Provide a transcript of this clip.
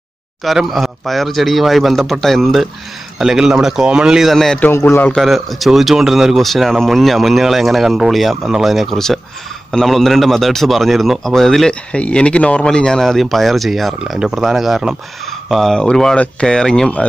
നമസ്കാരം. പയർ ചെടിയുമായി ബന്ധപ്പെട്ട എന്ത് അല്ലെങ്കിൽ നമ്മുടെ കോമൺലി തന്നെ ഏറ്റവും കൂടുതൽ ആൾക്കാർ ചോദിച്ചുകൊണ്ടിരുന്ന ഒരു ക്വസ്റ്റ്യനാണ് മുഞ്ഞകളെ എങ്ങനെ കൺട്രോൾ ചെയ്യാം എന്നുള്ളതിനെക്കുറിച്ച് നമ്മൾ ഒന്ന് രണ്ട് മെത്തേഡ്സ് പറഞ്ഞിരുന്നു. അപ്പോൾ ഇതിൽ എനിക്ക് നോർമലി ഞാൻ ആദ്യം പയർ ചെയ്യാറില്ല. അതിന്റെ പ്രധാന കാരണം ഒരുപാട് കെയറിങ്ങും.